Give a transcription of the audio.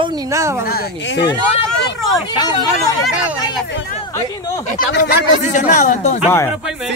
Ni nada, va, Johnny. Sí. Estamos mal ubicados en la cosa. Aquí no. Estamos mal posicionados entonces. Vaya.